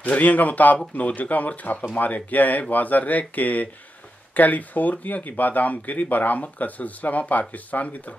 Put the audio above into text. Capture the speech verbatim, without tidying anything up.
जरिए का मुताबिक नौ जगह पर छापा मारा गया है। वाज़ेह रहे कि कैलिफोर्निया की बादाम गिरी बरामद का सिलसिला में पाकिस्तान की तरफ।